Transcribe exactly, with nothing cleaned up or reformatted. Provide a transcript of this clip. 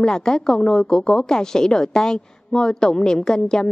Là các con nuôi của cố ca sĩ đội tang, ngồi tụng niệm kinh cho.